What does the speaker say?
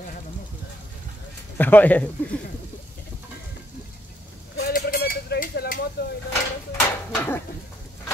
Oye. Bueno, ¿por qué no te trajiste la moto y no?